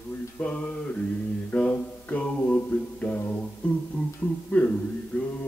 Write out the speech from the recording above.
Everybody now go up and down. Boop, boop, boop, Mary.